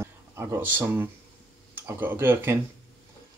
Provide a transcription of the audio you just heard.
I've got a gherkin.